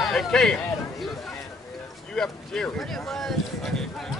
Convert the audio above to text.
Hey, Cam. You have Jerry. What it was.